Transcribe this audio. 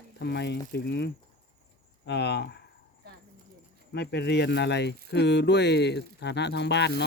ทำไมถึง ไม่ไปเรียนอะไร คือด้วยฐานะทางบ้านเนาะ